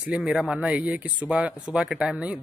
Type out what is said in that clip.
इसलिए मेरा मानना यही है कि सुबह सुबह के टाइम नहीं,